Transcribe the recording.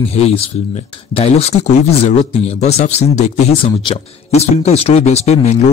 है इस फिल्म में। डायलॉग्स की कोई भी जरूरत नहीं है, बस आप सीन देखते ही समझ जाओ। इस फिल्म का स्टोरी बेस पे मैंगलोर।